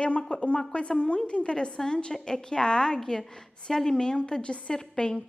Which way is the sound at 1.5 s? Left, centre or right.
Left.